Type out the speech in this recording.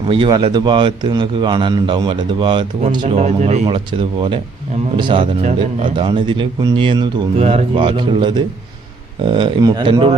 ഈ വലതുഭാഗത്ത് നിങ്ങൾക്ക് കാണാനുണ്ടാവും, വലതുഭാഗത്ത് കുറച്ച് രോമങ്ങൾ മുളച്ചതുപോലെ ഒരു സാധനമുണ്ട്. അതാണ് ഇതിൽ കുഞ്ഞ് എന്ന് തോന്നുന്നു. ബാക്കിയുള്ളത് ഈ മുട്ടന്റെ.